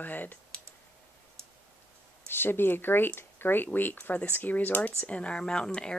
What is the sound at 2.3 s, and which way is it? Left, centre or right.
Speech, left.